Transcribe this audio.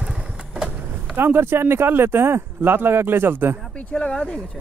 काम कर, चैन निकाल लेते हैं, लात लगा के ले चलते हैं। यहाँ पीछे लगा देंगे।